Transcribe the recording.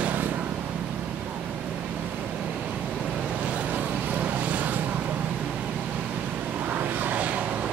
(no speech)